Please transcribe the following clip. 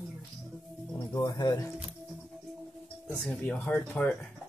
I'm gonna go ahead. This is gonna be a hard part.